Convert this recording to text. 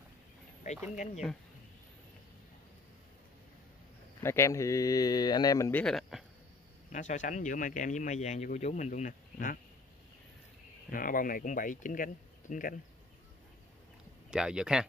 7 9 cánh nhiều. Mai kem thì anh em mình biết rồi đó. Nó so sánh giữa mai kem với mai vàng cho cô chú mình luôn nè. Đó. Đó, bông này cũng 7 9 cánh, 9 cánh. Trời giật ha.